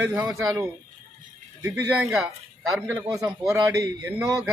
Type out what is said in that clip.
5 సంవత్సరాలు దిగ్విజయంగా కార్మికుల కోసం పోరాడి ఎన్నో.